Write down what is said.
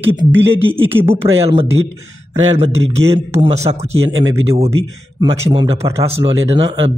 Équipe bile di équipe bu Real Madrid. Real Madrid gépp ma sàkku ci yéen aimé vidéo bi, maximum de partage. Loolee dana.